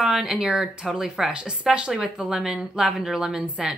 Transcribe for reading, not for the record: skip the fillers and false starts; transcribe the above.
On and you're totally fresh, especially with the lavender lemon scent.